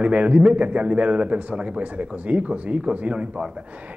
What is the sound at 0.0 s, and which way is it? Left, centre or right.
A man's voice, right.